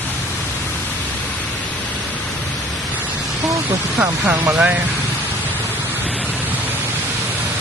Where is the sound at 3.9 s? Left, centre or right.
Right.